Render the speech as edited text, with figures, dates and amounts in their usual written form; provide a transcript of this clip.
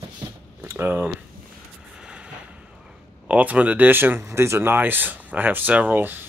Ultimate Edition. These are nice. I have several.